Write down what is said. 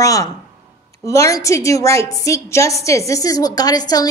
Wrong. Learn to do right. Seek justice. This is what God is telling